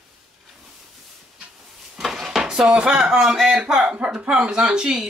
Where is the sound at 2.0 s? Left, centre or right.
Centre.